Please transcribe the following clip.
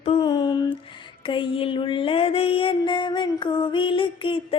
கையில் உள்ளதை என்னவன் கோவிலுக்கு.